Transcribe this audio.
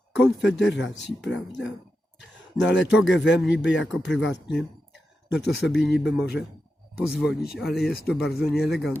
Konfederacji, prawda? No ale to GWM niby jako prywatny, no to sobie niby może pozwolić, ale jest to bardzo nieeleganckie.